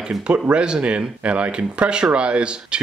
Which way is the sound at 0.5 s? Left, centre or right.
Right.